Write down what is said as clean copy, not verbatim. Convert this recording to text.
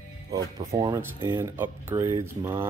Of Performance and Upgrades.